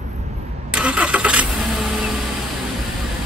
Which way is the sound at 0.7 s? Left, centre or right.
Centre.